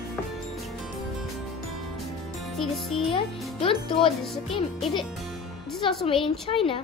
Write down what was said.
See the cereal? Don't throw this, okay? This is also made in China.